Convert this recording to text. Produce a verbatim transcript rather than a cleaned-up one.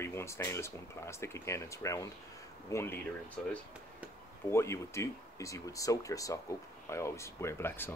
One stainless, one plastic. Again, it's round, one litre in size. But what you would do is you would soak your sock up. I always wear black socks.